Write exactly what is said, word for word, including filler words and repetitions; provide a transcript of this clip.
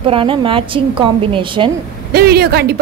சூப்பரான matching combination. இந்த video கண்டிப்பாக.